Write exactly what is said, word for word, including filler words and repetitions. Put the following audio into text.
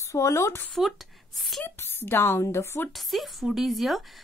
Swallowed food slips down the food. See, food is here.